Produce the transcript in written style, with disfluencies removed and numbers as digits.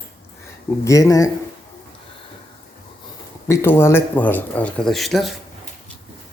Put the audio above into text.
Gene bir tuvalet var arkadaşlar.